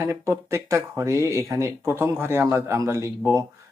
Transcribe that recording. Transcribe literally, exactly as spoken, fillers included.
এখানে প্রত্যেকটা ঘরে, এখানে প্রথম ঘরে আমরা আমরা লিখব।